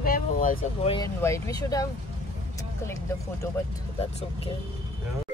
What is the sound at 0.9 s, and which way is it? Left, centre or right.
Speech, centre.